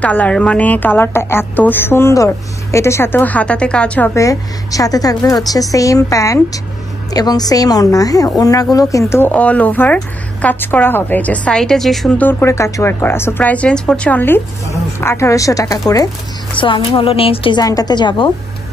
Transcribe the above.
Colour, মানে কালারটা এত সুন্দর। এটার সাথেও হাতাতে কাজ হবে, সাথে থাকবে হচ্ছে সেম প্যান্ট এবং সেম ওড়না। হ্যাঁ, ওড়নাগুলো কিন্তু অল ওভার কাজ করা হবে, যে সাইডে যে সুন্দর করে কাটওয়ার্ক করা। So price range পড়ছে অনলি 1800 টাকা করে। সো আমি হলো নেক্সট ডিজাইনটাতে যাব।